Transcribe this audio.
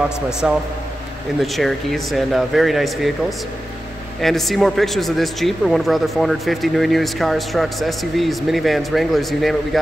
Myself in the Cherokees, and very nice vehicles. And to see more pictures of this Jeep or one of our other 450 new and used cars, trucks, SUVs, minivans, Wranglers, you name it, we got.